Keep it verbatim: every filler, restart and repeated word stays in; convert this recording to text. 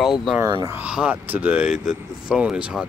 All darn hot today that the phone is hot.